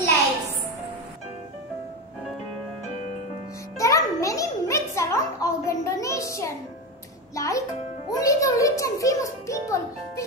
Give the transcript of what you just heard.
Lives. There are many myths around organ donation. Like only the rich and famous people will